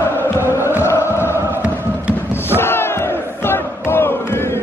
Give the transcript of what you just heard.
Scheiß St. Pauli!